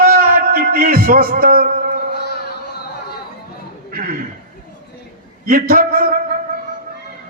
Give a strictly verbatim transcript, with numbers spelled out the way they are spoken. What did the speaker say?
किती स्वस्त. इथंच.